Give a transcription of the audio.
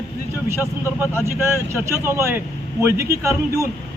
तिच्या विषयासंदर्भात आज जी काय चर्चा चालू आहे, वैद्यकीय कारण देऊन.